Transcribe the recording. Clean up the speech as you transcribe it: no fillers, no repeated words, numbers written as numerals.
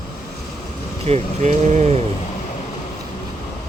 Okay.